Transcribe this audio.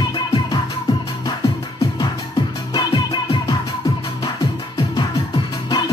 (no speech)